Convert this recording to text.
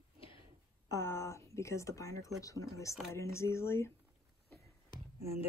Because the binder clips wouldn't really slide in as easily. And then